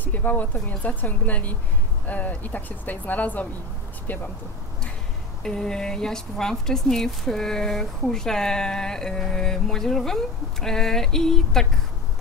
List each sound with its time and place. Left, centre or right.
0.0 s a woman's voice: left
5.4 s speech: centre